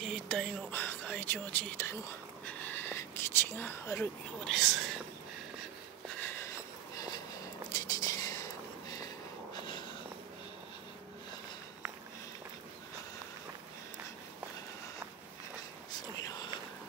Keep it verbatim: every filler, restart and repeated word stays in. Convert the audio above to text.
自衛隊の海上自衛隊の基地があるようです。すごいな。